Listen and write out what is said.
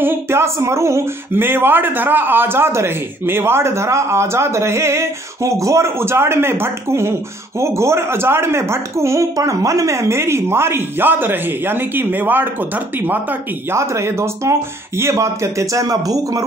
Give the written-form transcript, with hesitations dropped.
हूं प्यास मरूं, मेवाड़ धरा आजाद रहे, मेवाड़ धरा आजाद रहे। हूं घोर उजाड़ में भटकू हूं, हूं घोर उजाड़ में भटकू हूं, पण मन में मेरी मारी याद रहे। यानी कि मेवाड़ को धरती माता की याद रहे। दोस्तों ये बात कहते हैं, चाहे मैं भूख मरूं।